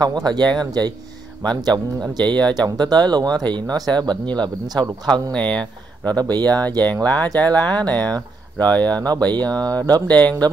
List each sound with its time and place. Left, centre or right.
0.0 s speech: right
5.3 s speech: centre
6.1 s speech: right
6.5 s speech: right
7.4 s speech: right
8.5 s speech: left
9.3 s speech: right
10.0 s speech: left